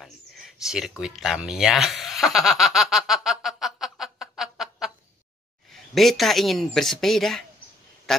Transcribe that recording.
Sirkuit Tamiya. Beta ingin bersepeda.